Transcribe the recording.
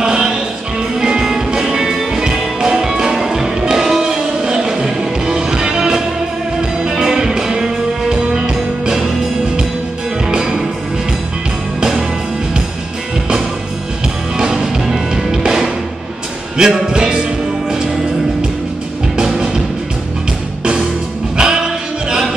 Eyes. In a place of no return. I you, but I